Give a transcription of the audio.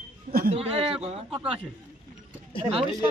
কত আছে?